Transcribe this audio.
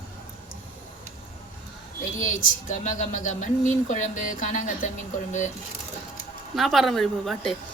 Ready ஆயிடுச்சு. கம கம கமன் மீன் குழம்பு, காணாங்கத்தா மீன் குழம்பு. நான் பாடுற மாதிரி இப்போ பாட்டு.